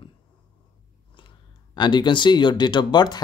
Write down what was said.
And you can see your date of birth